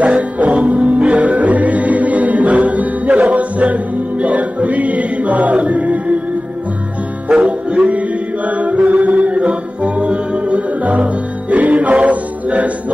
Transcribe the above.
Und wir riemen, ja, sind wir prima Lü. Ob lieber Röd und Fuller, in Ost, West,